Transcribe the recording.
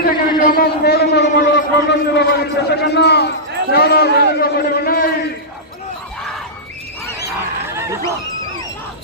గ్రామం, కోడుమూరు మండలం, కర్నూలు జిల్లా వారి జత కన్నా చాలా వెనుకబడి ఉన్నాయి.